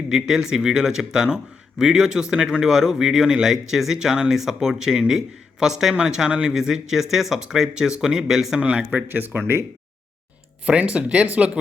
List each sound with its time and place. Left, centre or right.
0.1 s speech: centre
8.6 s speech: right
9.0 s speech: right
10.7 s speech: right